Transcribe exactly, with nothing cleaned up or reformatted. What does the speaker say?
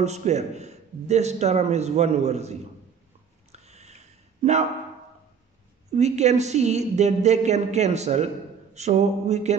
Square. This term is one over z. Now we can see that they can cancel, so we can.